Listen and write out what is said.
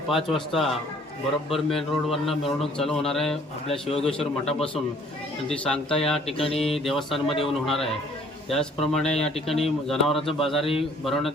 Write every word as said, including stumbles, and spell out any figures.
पाच वाजता बरोबर मेन रोडवरनं मिरवणूक चालू होणार आहे आपल्या शिवयोगेश्वर मठापासून आणि ती सांगता या ठिकाणी देवस्थानमध्ये येऊन होणार आहे. त्याचप्रमाणे या ठिकाणी जनावरांचा बाजारही भरवण्यात.